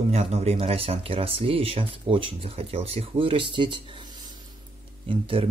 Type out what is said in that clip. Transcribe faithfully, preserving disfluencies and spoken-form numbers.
У меня одно время росянки росли, и сейчас очень захотелось их вырастить. Интер.